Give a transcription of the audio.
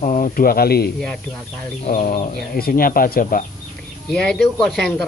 Oh, dua kali. Ya, dua kali. Oh, ya. Isinya apa aja, Pak? Ya, itu.